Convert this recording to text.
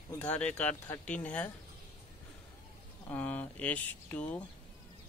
उधर एक R13 है, S2।